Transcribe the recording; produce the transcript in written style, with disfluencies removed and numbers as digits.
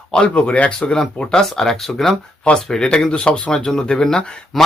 অল্প করে 100 গ্রাম পটাশ আর 100 গ্রাম ফসফেট। এটা কিন্তু সব সময়ের জন্য দেবেন না।